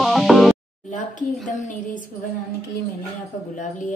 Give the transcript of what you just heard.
गुलाब की एकदम नई रेसिपी बनाने के लिए मैंने यहाँ पर गुलाब लिया।